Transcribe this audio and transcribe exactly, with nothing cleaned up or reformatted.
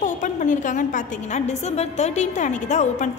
Open பண்ணியிருக்காங்கன்னு பார்த்தீங்கன்னா December thirteenth அன்றைக்கி தான் ஓப்பன்.